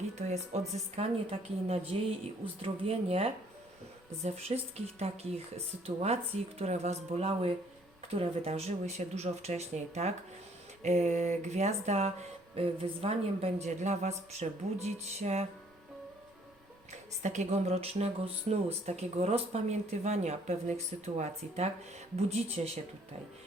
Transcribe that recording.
To jest odzyskanie takiej nadziei i uzdrowienie ze wszystkich takich sytuacji, które Was bolały, które wydarzyły się dużo wcześniej, tak? Gwiazda, wyzwaniem będzie dla Was przebudzić się z takiego mrocznego snu, z takiego rozpamiętywania pewnych sytuacji, tak? Budzicie się tutaj.